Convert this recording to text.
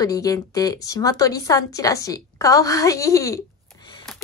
鳥限定、島鳥さんチラシ。かわいい。